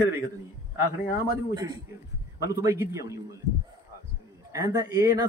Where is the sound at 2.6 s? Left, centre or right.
Centre.